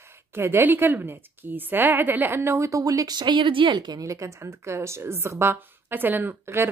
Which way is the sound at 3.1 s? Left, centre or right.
Right.